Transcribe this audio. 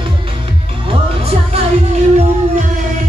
Ôm chặt anh lúc này.